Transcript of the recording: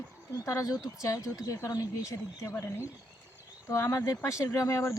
কিন্তু তারা যৌতুক চায়, যৌতুকের কারণে বিয়ে শাদী দিতে পারেনি। তো আমাদের পাশের গ্রামে আবার।